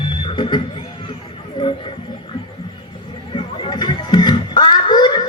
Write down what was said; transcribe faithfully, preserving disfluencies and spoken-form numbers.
অবুঝ।